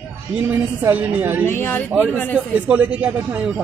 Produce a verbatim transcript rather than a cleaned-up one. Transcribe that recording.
तीन महीने से सैलरी नहीं आ रही। नहीं आ रही। और इसको इसको लेके क्या कठिनाई उठा?